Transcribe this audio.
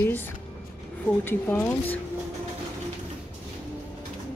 Is £40.